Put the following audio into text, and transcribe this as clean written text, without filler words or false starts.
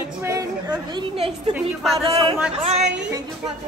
Very nice to meet Father so much. Bye. Thank you, Father.